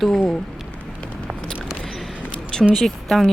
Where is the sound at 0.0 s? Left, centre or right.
Centre.